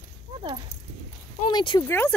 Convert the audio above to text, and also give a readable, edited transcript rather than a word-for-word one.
We're the only two girls.